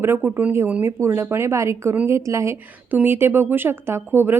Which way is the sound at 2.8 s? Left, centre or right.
Right.